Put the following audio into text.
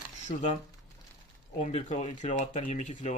Şuradan 11 kW'dan 22 kW.